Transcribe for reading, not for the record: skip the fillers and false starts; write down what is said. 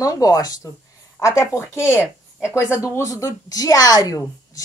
Não gosto. Até porque é coisa do uso do diário.